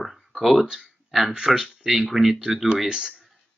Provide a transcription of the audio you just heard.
code, and first thing we need to do is